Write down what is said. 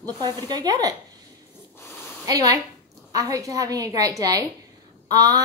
Look over to go get it. Anyway, I hope you're having a great day.